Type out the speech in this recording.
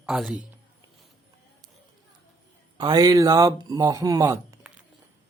Ali. I love Mohammad.